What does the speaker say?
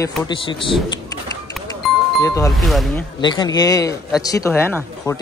ये 46, ये तो हल्की वाली है, लेकिन ये अच्छी तो है ना।